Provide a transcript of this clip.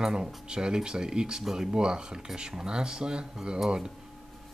לנו שהאליפסה היא x בריבוע חלקי 18 ועוד.